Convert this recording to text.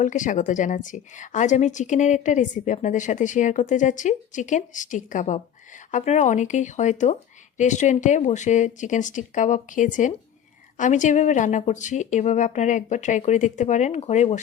সকলকে স্বাগত জানাচ্ছি। আজ আমি চিকেনের একটা রেসিপি আপনাদের সাথে শেয়ার করতে যাচ্ছি, চিকেন স্টিক কাবাব। আপনারা অনেকেই হয়তো রেস্টুরেন্টে বসে চিকেন স্টিক কাবাব খেয়েছেন। আমি যেভাবে রান্না করছি এভাবে আপনারা একবার ট্রাই করে দেখতে পারেন ঘরে বসে।